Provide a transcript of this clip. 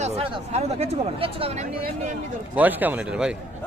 বয়স কেমন এটার ভাই?